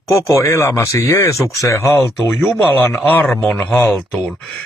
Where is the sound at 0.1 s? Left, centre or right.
Left.